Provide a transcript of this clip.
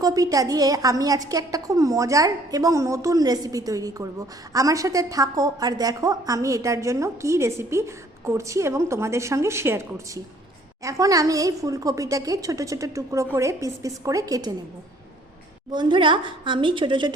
কপিটা দিয়ে আমি আজকে একটা খুব মজার এবং নতুন রেসিপি তৈরি করব। আমার সাথে থাকো আর দেখো আমি এটার জন্য কি রেসিপি করছি এবং তোমাদের সঙ্গে শেয়ার করছি। এখন আমি এই ফুলকপিটাকে ছোট ছোট টুকরো করে পিস পিস করে কেটে নেব। বন্ধুরা, আমি ছোট ছোট